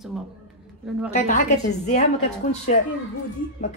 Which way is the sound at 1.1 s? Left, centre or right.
Left.